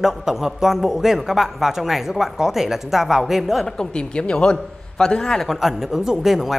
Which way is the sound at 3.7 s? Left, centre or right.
Left.